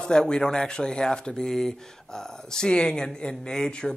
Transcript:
That we don't actually have to be seeing in nature.